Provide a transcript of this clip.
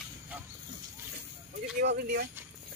มึงจะคิดว่าขึ้นดีไหม